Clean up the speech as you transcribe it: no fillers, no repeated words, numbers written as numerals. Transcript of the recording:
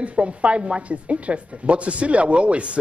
From 5 matches. Interesting. But Cecilia, we always